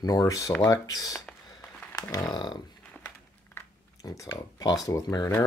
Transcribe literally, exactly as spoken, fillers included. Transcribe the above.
Knorr Selects. Um, it's a pasta with marinara.